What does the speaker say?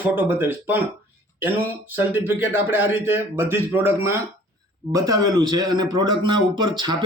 Photo બતાવીશ, પણ એનું સર્ટિફિકેટ આપણે આ રીતે બધી જ પ્રોડક્ટમાં બતાવેલું છે અને પ્રોડક્ટના ઉપર છાપે.